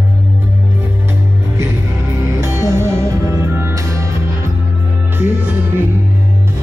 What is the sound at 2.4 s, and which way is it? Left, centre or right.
Music, right.